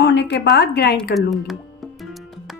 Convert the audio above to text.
होने के बाद ग्राइंड कर लूँगी।